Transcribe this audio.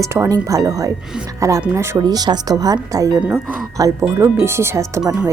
অনেক ভালো হয় আর আপনার শরীর স্বাস্থ্যবান, তাই জন্য অল্প হলেও বেশি স্বাস্থ্যবান হয়ে।